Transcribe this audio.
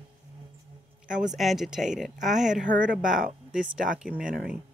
I was agitated. I had heard about this documentary.